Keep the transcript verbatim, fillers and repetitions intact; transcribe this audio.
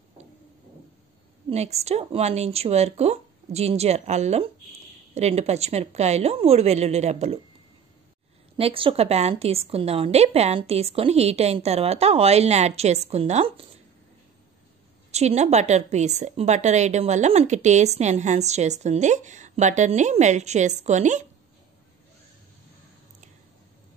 Next one inch వరకు ginger అల్లం, రెండు పచ్చిమిరపకాయలు, మూడు వెల్లుల్లి రెబ్బలు. నెక్స్ట్ ఒక ప్యాన్ తీసుకుందాం అండి. ప్యాన్ తీసుకొని హీట్ అయిన తర్వాత ఆయిల్ని యాడ్ చేసుకుందాం. చిన్న butter piece, butter వేయడం వల్ల మనకి టేస్ట్ని ఎన్హాన్స్ చేస్తుంది. బటర్ని మెల్ట్ చేసుకొని.